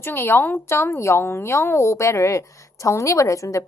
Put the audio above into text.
중에 0.005배를 적립을 해준대.